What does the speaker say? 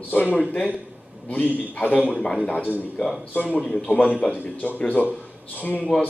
썰물 때 물이 바닷물이 많이 낮으니까 썰물이면 더 많이 빠지겠죠. 그래서 섬과